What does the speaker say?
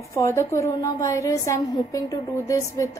For the coronavirus, I'm hoping to do this with